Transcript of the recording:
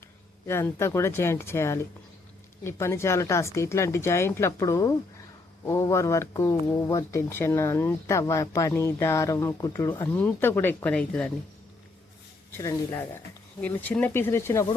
ఇదంతా కూడా జాయింట్ చేయాలి. ఈ పని చాలా టాస్క్. ఇట్లాంటి జాయింట్లు అప్పుడు over work, over tension, అంతా పని, దారం కుట్టుడు అంతా కూడా ఎక్కువనే అవుతుందండి. చూడండి, ఇలాగా వీళ్ళు చిన్న పీసులు ఇచ్చినప్పుడు.